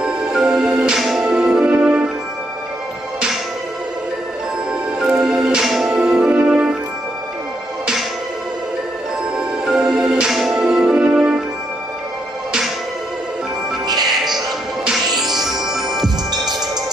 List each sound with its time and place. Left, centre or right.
0.0 s music: centre
5.0 s music: centre
9.7 s music: centre
13.8 s music: right
14.9 s music: centre